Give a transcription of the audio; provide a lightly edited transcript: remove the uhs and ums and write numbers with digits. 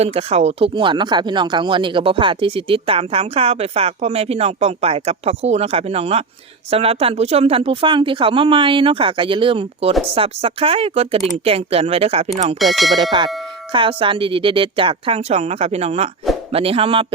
พิ่นก็เข้าทุกงวดเนาะค่ะพี่น้องค่ะงวดนี้ก็บ่พลาดที่สิติดตามถามข่าวไปฝากพ่อแม่พี่น้องป้องปายกับพระครูเนาะค่ะพี่น้องเนาะสำหรับท่านผู้ชมท่านผู้ฟังที่เข้ามาใหม่เนาะค่ะก็อย่าลืมกด Subscribe กดกระดิ่งแจ้งเตือนไว้เด้อค่ะพี่น้องเพื่อสิบ่ได้พลาดข่าวสารดีๆเด็ดๆจากทางช่องเนาะค่ะพี่น้องเนาะบัดนี้เฮามา